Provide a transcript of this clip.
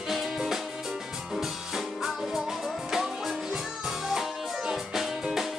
I wanna go with you, baby.